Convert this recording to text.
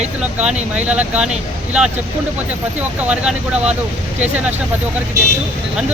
రైతులకు కానీ మహిళలకు కానీ ఇలా చెప్పుకుంటూ పోతే ప్రతి ఒక్క వర్గానికి కూడా వాళ్ళు చేసే నష్టం ప్రతి ఒక్కరికి తెలుసు.